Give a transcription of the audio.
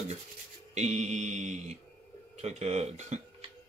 E. Chug chug.